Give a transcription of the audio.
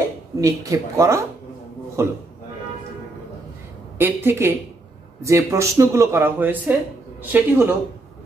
নিক্ষেপ করা হলো। এর থেকে যে প্রশ্নগুলো করা হয়েছে সেটি হলো,